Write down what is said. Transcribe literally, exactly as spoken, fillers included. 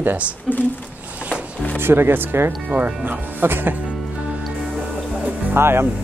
This. Mm-hmm. Should I get scared or no? Okay. Hi, I'm